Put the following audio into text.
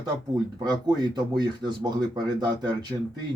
Катапульт бракує, і тому їх не змогли передати Аргентині.